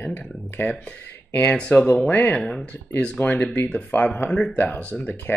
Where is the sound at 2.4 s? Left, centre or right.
Centre.